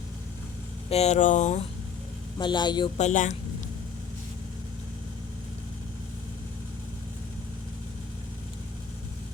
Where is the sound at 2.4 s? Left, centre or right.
Centre.